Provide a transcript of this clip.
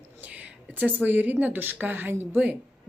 Це своєрідна дошка ганьби.